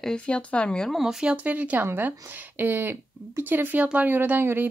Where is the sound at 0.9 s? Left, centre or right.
Centre.